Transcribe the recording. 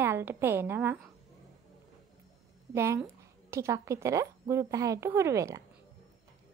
ඔයාලට පේනවා දැන් ටිකක් විතර ගුරු පැහැයට හුරු වෙලා.